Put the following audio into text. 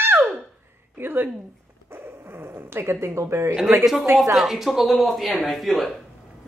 You look like a dingleberry. And like it took a little off the end. I feel it.